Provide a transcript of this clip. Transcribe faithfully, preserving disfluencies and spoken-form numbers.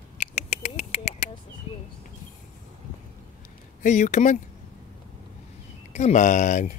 Hey, you, come on. Come on.